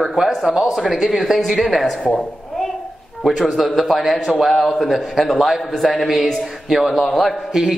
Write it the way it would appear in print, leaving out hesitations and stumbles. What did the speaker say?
Request. I'm also going to give you the things you didn't ask for, which was the financial wealth and the life of his enemies, and long life. He